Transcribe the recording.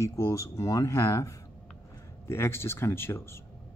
Equals 1/2. The x just kind of chills.